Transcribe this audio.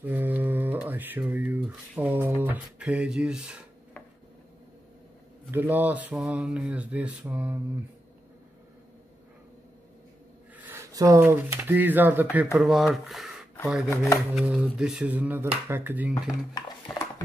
So I show you all pages. The last one is this one. So these are the paperwork, by the way. This is another packaging thing.